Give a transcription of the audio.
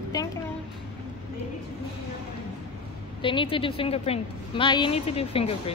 Thank you, ma'am. They need to do fingerprint. Ma, you need to do fingerprint.